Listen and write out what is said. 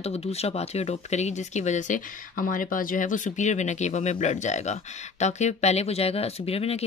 तो वो दूसरा पाथवे अडॉप्ट करेगी, जिसकी वजह से हमारे पास जो है वो superior vena cava में ब्लड जाएगा, ताकि पहले वो जाएगा सुपीरियर वेना।